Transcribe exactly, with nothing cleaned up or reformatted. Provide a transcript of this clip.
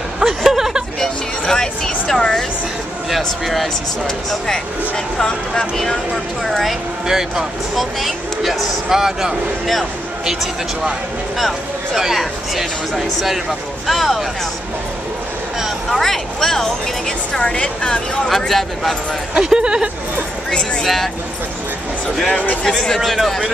Some issues. I See Stars. Yes, we are I See Stars. Okay. And pumped about being on a Warped Tour, right? Very pumped. Whole thing? Yes. Uh, no. No. eighteenth of July. Oh, so I thought you were half. saying it was I excited about the whole thing. yes. Oh, no. Um, all right. Well, I'm gonna get started. Um, you all I'm Devin, by the way. This is Zach. Yeah, we, we didn't really know. We